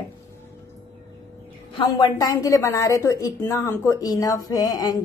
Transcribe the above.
हम one time के लिए बना रहे तो इतना हमको इनफ है। एंड।